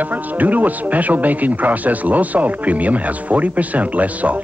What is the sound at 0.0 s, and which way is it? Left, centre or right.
Speech, right.